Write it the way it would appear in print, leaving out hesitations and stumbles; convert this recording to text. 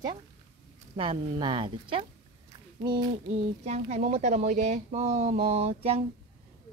ちゃん、まんまるちゃん、みーちゃん、はい、もも太郎もおいで、ももちゃん。